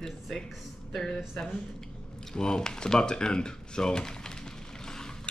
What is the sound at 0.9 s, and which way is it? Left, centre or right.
Speech, centre.